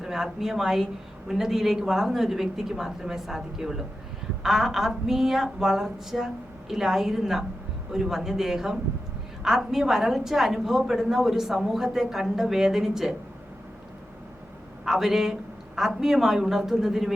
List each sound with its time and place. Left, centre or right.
0.0 s a woman's voice: centre
14.8 s a woman's voice: centre